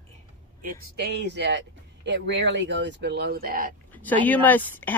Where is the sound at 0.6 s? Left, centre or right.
Right.